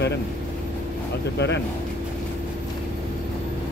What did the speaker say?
Aldebaran.